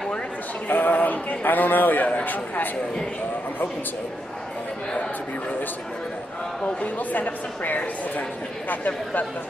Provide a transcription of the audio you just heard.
Awards? Is she going to be able to make it? I don't know yet, actually. Okay. So I'm hoping so. To be realistic, maybe not. Well, we will send up some prayers. Well, thank you. That the